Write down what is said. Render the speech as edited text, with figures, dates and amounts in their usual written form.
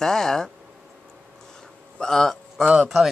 That. Probably.